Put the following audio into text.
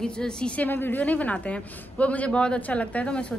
शीशे में वीडियो नहीं बनाते हैं, वो मुझे बहुत अच्छा लगता है। तो मैं सोच